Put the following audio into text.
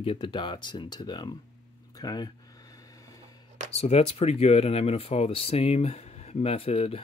Get the dots into them. Okay, so that's pretty good, and I'm going to follow the same method.